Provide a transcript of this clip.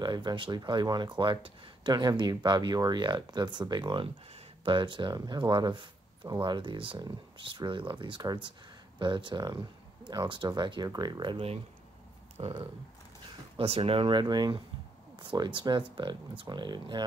I eventually probably want to collect. Don't have the Bobby Orr yet. That's the big one. But have a lot of these and just really love these cards. But Alex Delvecchio, great Red Wing. Lesser known Red Wing, Floyd Smith, but it's one I didn't have.